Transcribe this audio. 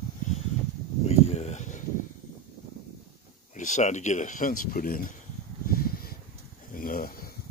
We decided to get a fence put in, and